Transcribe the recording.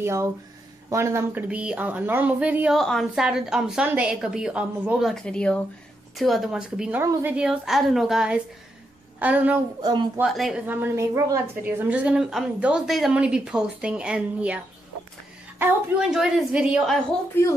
One of them could be a normal video on Saturday. Sunday it could be a Roblox video. Two other ones could be normal videos. I don't know, guys. I don't know what, like, if I'm gonna make Roblox videos. I'm just gonna those days I'm gonna be posting, and yeah. I hope you enjoyed this video. I hope you